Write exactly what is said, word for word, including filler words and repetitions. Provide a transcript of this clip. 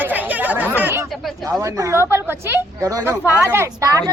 ఇప్పుడు లోపలికి వచ్చి ఫాదర్ డాటర్.